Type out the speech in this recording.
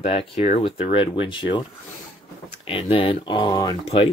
Back here with the red windshield. And then on pipe.